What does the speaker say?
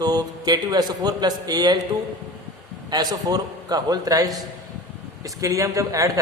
तो K2SO4 plus Al2SO4 का whole thrice, इसके लिए हम जब ऐड